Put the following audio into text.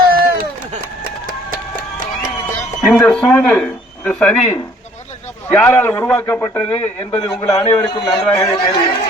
இந்த சூது, இந்த சதி யாரால் உருவாக்கப்பட்டது என்பது உங்கள் அனைவருக்கும் நன்றாகவே தெரியும்.